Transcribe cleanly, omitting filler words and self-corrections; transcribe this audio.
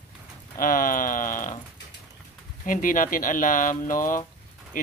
Hindi natin alam, no?